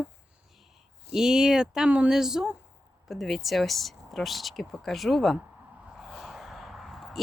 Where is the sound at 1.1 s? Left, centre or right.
Centre.